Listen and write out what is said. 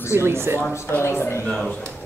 We lease it. No.